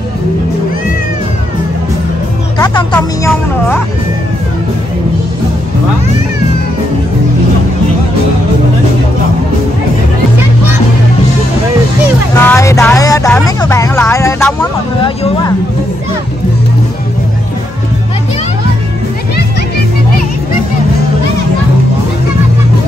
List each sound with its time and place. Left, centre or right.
12.4 s music: centre
13.6 s speech: centre